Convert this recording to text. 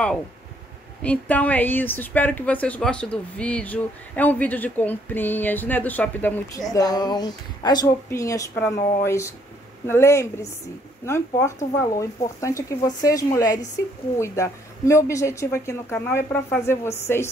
Então é isso, espero que vocês gostem do vídeo. É um vídeo de comprinhas, né, do Shopping da Multidão. Verdade. As roupinhas para nós. Lembre-se, não importa o valor, o importante é que vocês, mulheres, se cuidem. Meu objetivo aqui no canal é para fazer vocês